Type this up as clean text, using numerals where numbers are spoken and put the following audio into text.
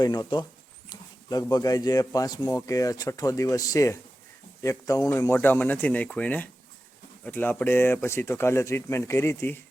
નહોતો. લગભગ આજે પાંચમો કે છઠ્ઠો દિવસ છે, એક તવણું મોઢામાં નથી નાખ્યું એને. એટલે આપણે પછી તો કાલે ટ્રીટમેન્ટ કરી હતી.